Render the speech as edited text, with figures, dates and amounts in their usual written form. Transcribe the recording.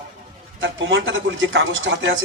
তার প্রমাণটা দেখুন, যে কাগজটা হাতে আছে।